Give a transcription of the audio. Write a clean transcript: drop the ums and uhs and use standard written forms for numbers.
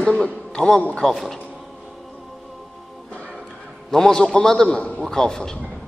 Tamom, u kofir. Namoz o'qimadimi? U kofir.